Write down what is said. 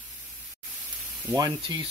1 teaspoon.